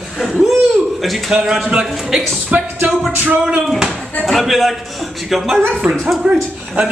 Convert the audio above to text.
Woo! And she'd turn around and she'd be like, Expecto Patronum! And I'd be like, she got my reference, how great!